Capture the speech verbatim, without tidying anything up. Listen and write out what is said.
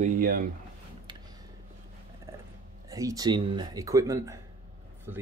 The um, heating equipment for the